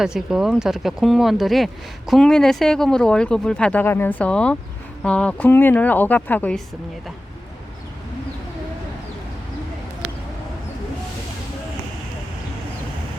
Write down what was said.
지금 저렇게 공무원들이 국민의 세금으로 월급을 받아가면서 국민을 억압하고 있습니다.